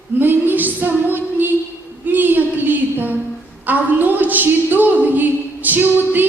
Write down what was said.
Мені ж самотні дні, як літа, а вночі довгі чи.